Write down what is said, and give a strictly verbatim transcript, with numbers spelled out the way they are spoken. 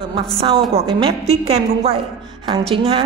Ở mặt sau của cái mép tuýp kem cũng vậy, hàng chính hãng.